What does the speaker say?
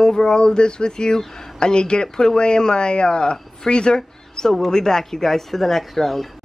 Over all of this with you. I need to get it put away in my freezer. So we'll be back, you guys, for the next round.